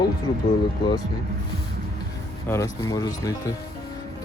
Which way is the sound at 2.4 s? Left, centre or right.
Centre.